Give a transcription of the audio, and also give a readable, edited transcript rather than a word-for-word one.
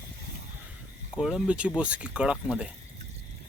कोळंबीची बोसकी कडाकमध्ये.